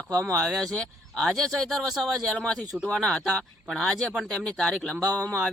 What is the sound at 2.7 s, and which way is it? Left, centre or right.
Speech, centre.